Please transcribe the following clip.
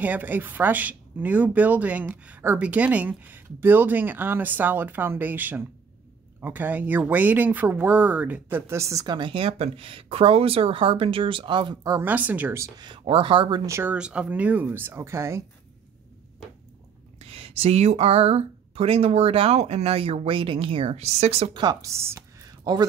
Have a fresh new building or beginning, building on a solid foundation. Okay, you're waiting for word that this is going to happen. Crows are harbingers of, or messengers, or harbingers of news, okay? So you are putting the word out, and now you're waiting here. Six of Cups. Over